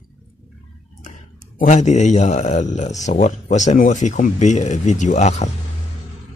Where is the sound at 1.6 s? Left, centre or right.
Left.